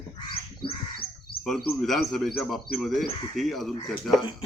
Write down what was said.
परंतु विधानसभेच्या बाबतीमध्ये कुठेही अजून चर्चा.